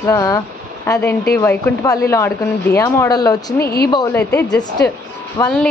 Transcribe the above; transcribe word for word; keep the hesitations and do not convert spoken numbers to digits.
అదేంటి వైకుంఠపాళిలో ఆడుకునే దియా మోడల్లో వచ్చింది. ఈ బౌల్ అయితే జస్ట్ వన్.